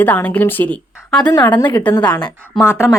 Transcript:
ഏതാണെങ്കിലും ശരി, അത് നടന്നു കിട്ടുന്നതാണ്. മാത്രമല്ല.